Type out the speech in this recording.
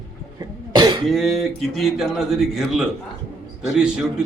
ते कितीही त्यांना जरी घेरलं तरी शेवटी.